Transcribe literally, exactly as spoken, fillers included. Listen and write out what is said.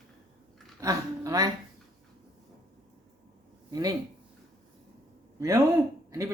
อ่ะเอาไหม นิ่งๆเหมียวอันนี้